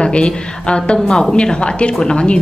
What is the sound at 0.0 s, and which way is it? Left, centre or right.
A woman's voice, left.